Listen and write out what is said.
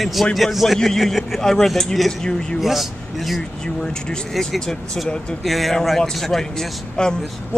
Well, I read that you were introduced to Alan Watts' writings. Yes.